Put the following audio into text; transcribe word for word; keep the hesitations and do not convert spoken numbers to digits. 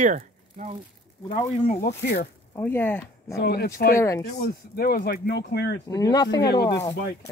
Here now, without even a look here. Oh yeah. Not much So it's like clearance. It was there was like no clearance to get through here Nothing at all. with this bike.